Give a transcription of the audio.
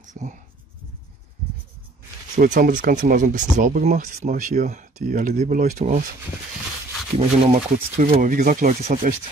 So. So, jetzt haben wir das Ganze mal so ein bisschen sauber gemacht. Jetzt mache ich hier die LED-Beleuchtung aus. Gehen wir hier nochmal kurz drüber. Aber wie gesagt, Leute, es hat echt